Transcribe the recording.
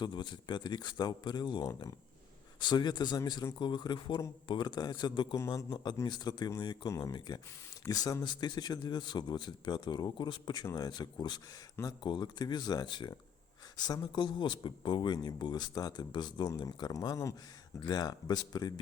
1925 рік став переломним. Совєти замість ринкових реформ повертаються до командно-адміністративної економіки. І саме з 1925 року розпочинається курс на колективізацію. Саме колгоспи повинні були стати бездонним карманом для безперебійного.